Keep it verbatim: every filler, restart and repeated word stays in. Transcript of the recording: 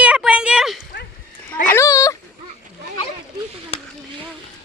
Ya pueden ir. ¡Aló!